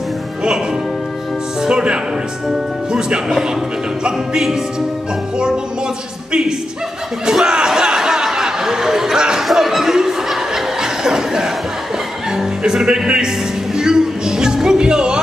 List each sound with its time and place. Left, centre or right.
1.6 s music: centre
7.2 s a sound: centre
9.5 s chuckle: centre
12.3 s speech: centre
13.7 s music: centre